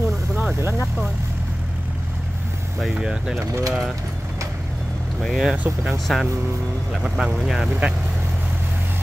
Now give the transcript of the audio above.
Nó chỉ lắt nhắt thôi. Đây là mưa, máy xúc đang san lại mặt bằng ở nhà bên cạnh.